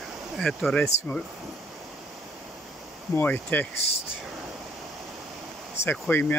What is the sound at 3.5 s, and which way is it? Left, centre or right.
Speech, left.